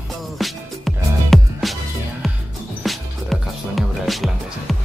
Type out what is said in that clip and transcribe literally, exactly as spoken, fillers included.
Dan harusnya hotel kapsulnya berada di lantai satu.